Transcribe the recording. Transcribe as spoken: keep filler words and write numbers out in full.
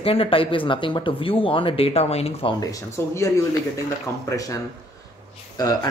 Second type is nothing but a view on a data mining foundation. So here you will be getting the compression uh,